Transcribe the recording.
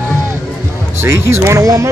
See, he's going to warm up.